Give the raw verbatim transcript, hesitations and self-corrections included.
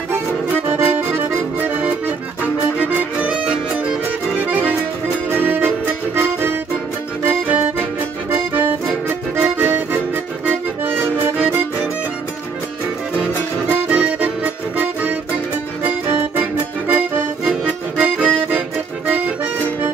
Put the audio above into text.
(no speech)